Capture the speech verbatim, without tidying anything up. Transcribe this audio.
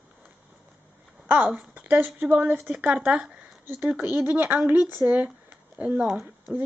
O, też przypomnę w tych kartach, że tylko jedynie Anglicy, no,